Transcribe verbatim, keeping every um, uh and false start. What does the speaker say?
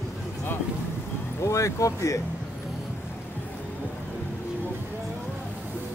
Ова е копие.